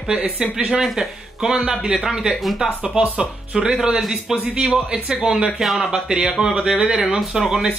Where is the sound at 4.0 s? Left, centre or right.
Centre.